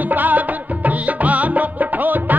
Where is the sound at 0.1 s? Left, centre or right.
Right.